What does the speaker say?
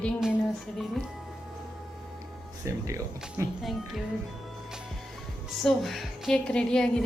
Wedding anniversary. Same to you. Thank you. So cake ರೆಡಿಯಾಗಿದೆ.